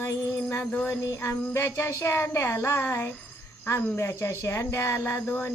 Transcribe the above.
ना दोन्ही आंब्याच्या शेंड्याला, आंब्याच्या शेंड्याला दोन्ही.